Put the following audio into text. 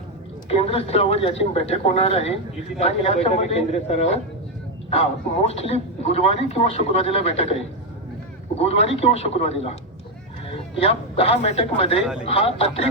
केंद्र स्तरावर याची बैठक होणार आहे आणि याच्यामध्ये केंद्रीय स्तरावर? हा, मोस्टली गुरुवारी किंवा शुक्रवारीला बैठक आहे. गुरुवारी किंवा शुक्रवारीला. हा बैठकमध्ये हा अतिरिक्त.